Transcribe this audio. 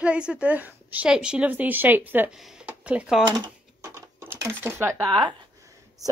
Plays with the shapes. She loves these shapes that click on and stuff like that. So.